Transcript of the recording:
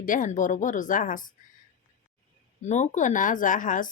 দেখেন বড় বড় জাহাজ, নৌকা না জাহাজ।